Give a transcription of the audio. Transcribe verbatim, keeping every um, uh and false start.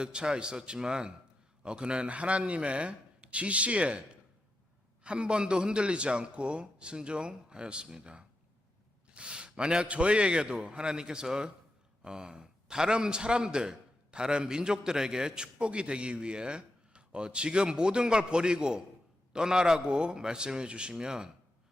차 있었지만 어, 그는 하나님의 지시에 한 번도 흔들리지 않고 순종하였습니다. 만약 저희에게도 하나님께서 어, 다른 사람들, 다른 민족들에게 축복이 되기 위해 어, 지금 모든 걸 버리고 떠나라고 말씀해 주시면.